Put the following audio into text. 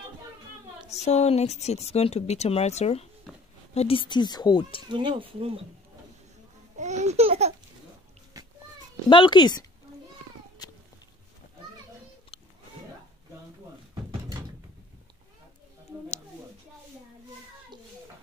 So next it's going to be tomato. But this is hot. Balkis.